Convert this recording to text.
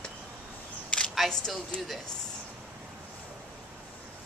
I still do this.